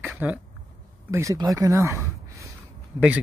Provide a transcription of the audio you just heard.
The basic black right now. Basic.